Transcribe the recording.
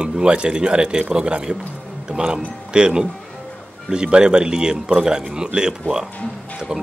Bi mu wàccee li ñu arrêté programme yëpp, te maanaam tailleur moom lu ci bëree bëri liggéeyam programme yi la ëpp quoi, te comme.